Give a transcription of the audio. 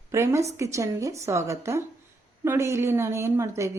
ಪ್ರೇಮಸ್ ಕಿಚನ್ಗೆ ಸ್ವಾಗತ. ನೋಡಿ, ಇಲ್ಲಿ ನಾನು ಏನು ಮಾಡ್ತಾಯಿದ್ದೀನಿ.